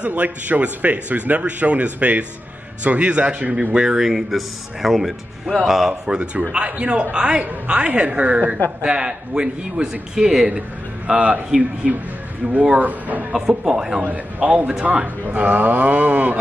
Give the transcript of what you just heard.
Like to show his face, so he's never shown his face. So he's actually going to be wearing this helmet for the tour. I had heard that when he was a kid, he wore a football helmet all the time. Oh.